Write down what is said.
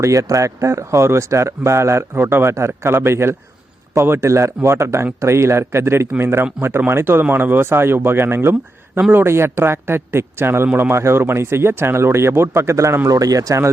Tractor, harvester, baler, rotavator, கலபைகள், power tiller, water tank, trailer, கதிரடிக்கும் இயந்திரம் மற்றும் அனைத்து விதமான விவசாய உபகரணங்களும் நம்மளுடைய tractor tech channel மூலமாக விற்பனை செய்ய சேனலுடைய போர்ட் பக்கத்தில் நம்மளுடைய சேனல்.